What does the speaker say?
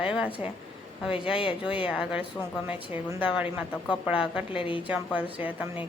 આવ્યા છે. હવે જઈએ, જોઈએ આગળ શું ગમે છે. ગુંદાવાડીમાં તો કપડાં, કટલેરી, ચંપલ છે તમને.